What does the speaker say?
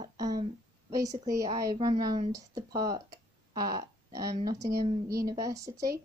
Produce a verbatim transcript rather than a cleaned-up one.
Um, basically, I ran round the park at um, Nottingham University.